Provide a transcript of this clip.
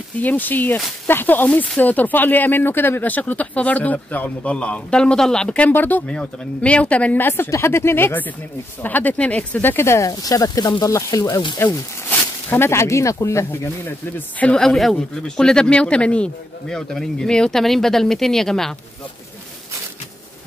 يمشي تحته قميص ترفعه ليه منه كده بيبقى شكله تحفة برده. السادة بتاعه المضلع اهو. ده المضلع بكام برده؟ 180. 180. مقاسات لحد 2 X؟ لغاية 2 X. لحد 2 X. ده كده شبك كده مضلع حلو قوي قوي، خامات عجينه كلها. جميلة، يتلبس حلو قوي قوي. كل ده ب 180. 180 جنيه. 180 بدل 200 يا جماعة. بالظبط كده.